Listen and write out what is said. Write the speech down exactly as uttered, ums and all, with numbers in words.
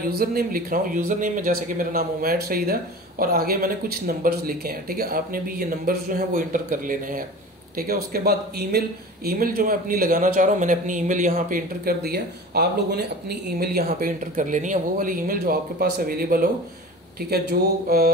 User name लिख रहा हूँ। यूज़र नेम में जैसे कि मेरा नाम उमैर सईद है और आगे मैंने कुछ नंबर्स लिखे हैं, ठीक है। आपने भी ये नंबर्स जो हैं वो इंटर कर लेने हैं, ठीक है। उसके बाद ईमेल ईमेल जो मैं अपनी लगाना चाह रहा हूँ, मैंने अपनी ईमेल यहाँ पे इंटर कर दी है। आप लोगों ने अपनी ईमेल यहाँ पे इंटर कर लेनी है, वो वाली ईमेल जो आपके पास अवेलेबल हो, ठीक है, जो।